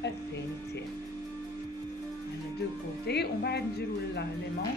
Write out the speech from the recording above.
الثاني تاعنا هنا deux côtés، ومن بعد نديرو les manches.